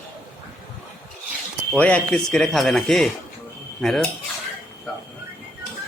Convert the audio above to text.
ওই এক পিস করে খাবে নাকি মেরু?